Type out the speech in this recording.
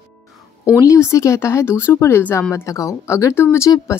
only उससे कहता है दूसरों पर इल्ज़ाम मत लगाओ, अगर तुम मुझे